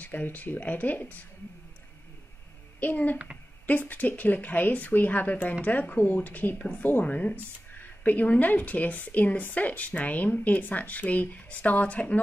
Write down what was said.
To go to edit. In this particular case, we have a vendor called Key Performance, but you'll notice in the search name it's actually Star Technology.